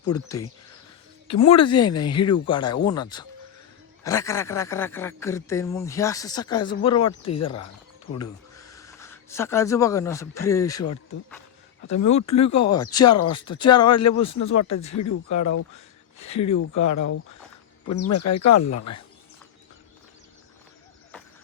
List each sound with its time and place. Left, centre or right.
0.1 s speech: centre
1.5 s speech: centre
8.7 s speech: centre
11.9 s speech: left
12.1 s speech: centre
14.0 s speech: left